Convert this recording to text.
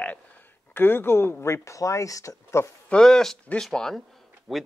Google replaced the first, this one, with